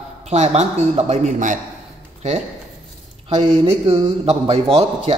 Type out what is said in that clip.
ផ្លែបានគឺ13មីលីម៉ែត្រ។ OK ហើយនេះគឺ18 V បញ្ជាក់។